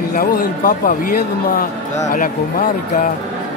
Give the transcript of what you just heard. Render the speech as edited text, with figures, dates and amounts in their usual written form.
La voz del Papa Viedma, a la comarca.